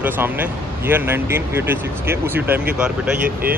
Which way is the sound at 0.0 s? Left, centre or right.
Centre.